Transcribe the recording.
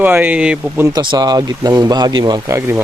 Ay pupunta sa gitnang bahagi, mga kaagri, mga.